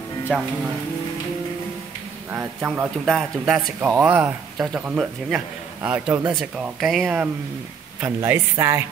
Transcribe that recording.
Trong đó chúng ta sẽ có cho con mượn xíu nhá. Chúng ta sẽ có cái phần lấy size.